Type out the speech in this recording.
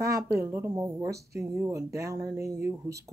Probably a little more worse than you or downer than you, who's